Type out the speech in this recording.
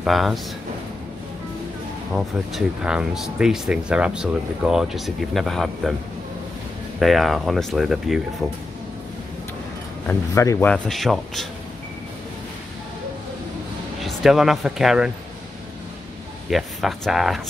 Bars, all for £2. These things are absolutely gorgeous. If you've never had them, they are honestly, they're beautiful and very worth a shot. She's still on offer, Karen. You fat ass.